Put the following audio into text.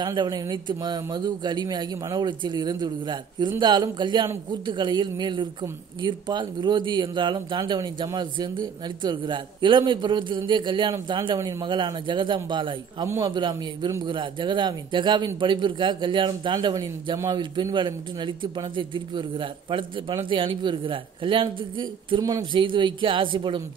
தாண்டவனை நினைத்து மதுவுக்கு அடிமையாகி மன உளைச்சலில் இறந்து விடுகிறார். இருந்தாலும் கல்யாணம் கூத்துக்கலையில் மேல் இருக்கும் ஈர்ப்பால் விரோதி என்றாலும் தாண்டவனின் ஜமாவில் சேர்ந்து நடித்து வருகிறார். இளமை பருவத்திலிருந்தே கல்யாணம் தாண்டவனின் மகளான ஜெகதாம்பாலை அம்மு அபிராமியை விரும்புகிறார். ஜெகாவின் படிப்பிற்காக கல்யாணம் தாண்டவனின் ஜமாவில் பெண் வேடமிட்டு நடித்து பணத்தை திருப்பி வருகிறார். பணத்தை அனுப்பி வருகிறார். கல்யாணத்துக்கு திருமணம் செய்து வைக்க ஆசைப்படும்.